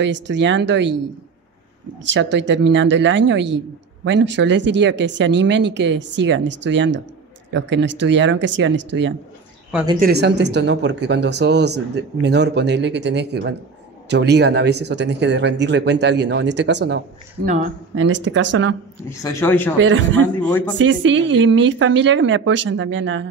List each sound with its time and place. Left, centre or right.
0.0 s a man's voice: right
2.3 s a man's voice: right
19.0 s a man's voice: centre
19.8 s a man's voice: right
20.2 s a man's voice: centre
20.7 s a man's voice: right